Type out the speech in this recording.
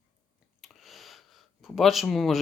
Побачимо, може.